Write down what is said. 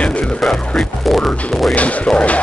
Engine about 3/4 of the way installed.